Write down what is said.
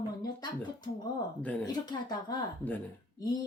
딱 붙은 거 네네. 이렇게 하다가 네네. 이.